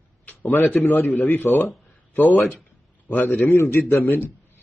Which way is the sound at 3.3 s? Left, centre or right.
Left.